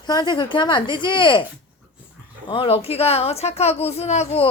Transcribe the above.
형한테 그렇게 하면 안 되지? 럭키가 착하고 순하고.